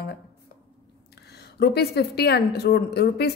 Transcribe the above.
Rupees 50 and rupees.